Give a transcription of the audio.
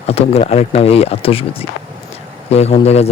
আতঙ্কের আরেক নাম এই আতশবাজি। তো এখন দেখা যায়।